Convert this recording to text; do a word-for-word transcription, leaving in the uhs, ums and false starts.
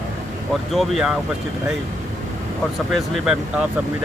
और जो भी यहाँ उपस्थित रहे और स्पेशली मैं आप सब मीडिया।